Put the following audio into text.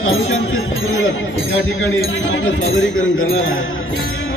तालुक्यांचे सूत्रधार या ठिकाणी आपलं सादरीकरण करणार आहे.